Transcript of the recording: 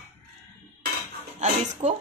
अब इसको